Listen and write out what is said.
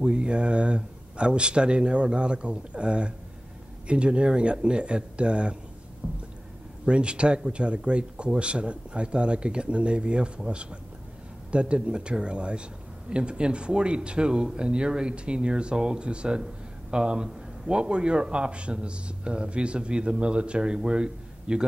I was studying aeronautical engineering at Rindge Tech, which had a great course in it. I thought I could get in the Navy Air Force, but that didn't materialize. In 42, and you're 18 years old, you said, what were your options vis-a-vis the military? Were you going